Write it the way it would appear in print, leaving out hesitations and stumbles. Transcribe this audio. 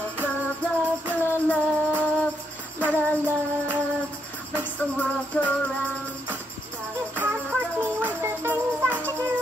Love, love, love, love, love, love, love makes the world go round. You can't hurt me with the things that you do.